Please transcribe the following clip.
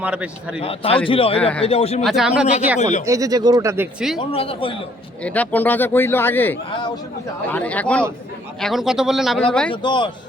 আমার বেশি ছাড়ি। তাও ছিল। হ্যাঁ। এটা ওসির আচ্ছা, আমরা দেখি এখন এই যে যে গরুটা দেখছি, 15,000 কইলো। এটা 15,000 কইলো আগে, আর এখন এখন কত বললেন আবিরুল ভাই? 10।